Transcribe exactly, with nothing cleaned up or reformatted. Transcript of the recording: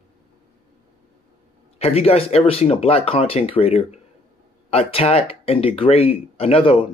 Have you guys ever seen a black content creator attack and degrade another